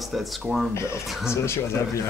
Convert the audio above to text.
That Squirm built. So she was happy.